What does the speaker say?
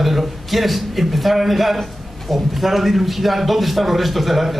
Quieres empezar a negar o empezar a dilucidar dónde están los restos del arca.